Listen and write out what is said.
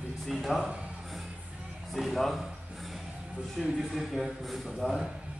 Sida. Sida. Så 20 stycken ungefär där.